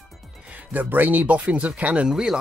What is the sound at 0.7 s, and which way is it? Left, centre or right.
Speech, right.